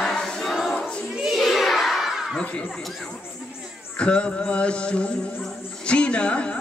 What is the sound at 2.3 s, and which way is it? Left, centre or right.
Chatter, centre.